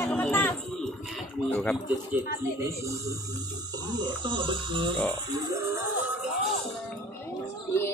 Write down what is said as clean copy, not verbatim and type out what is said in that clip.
ดูครับ ก็